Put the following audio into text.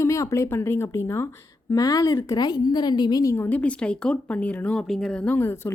Apply பண்ணுறீங்க அப்படின்னா மேலே இருக்கிற இந்த ரெண்டையுமே நீங்கள் வந்து இப்படி ஸ்ட்ரைக் அவுட் பண்ணிடணும் அப்படிங்கிறத வந்து அவங்க சொல்லி.